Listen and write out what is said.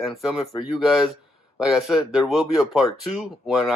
and film it for you guys. Like I said, there will be a part two when